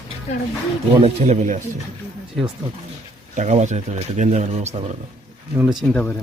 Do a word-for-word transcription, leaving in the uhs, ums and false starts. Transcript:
অনেক ছেলে পেলে আসছে। জি ওস্তাদ। টাকা বাঁচাইতে হবে, একটা গেঞ্জামের ব্যবস্থা করে দাও। এগুলো চিন্তা করেন।